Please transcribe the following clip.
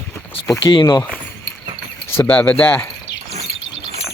Спокійно себе веде.